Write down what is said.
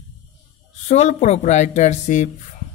Sole proprietorship.